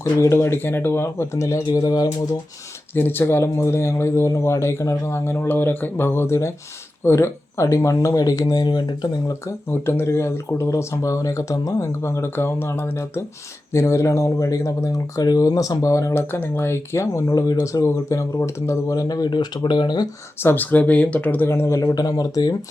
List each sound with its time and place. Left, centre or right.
0.0 s speech: left
1.6 s speech: left
2.9 s speech: left
8.2 s speech: left
9.6 s speech: left
16.1 s speech: left
17.3 s speech: left
18.9 s speech: left
20.4 s speech: left
21.8 s speech: left